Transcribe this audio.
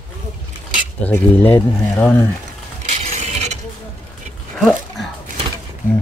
Ito sa gilid, meron.